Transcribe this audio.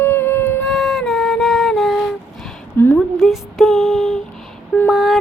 ముద్దిస్తే.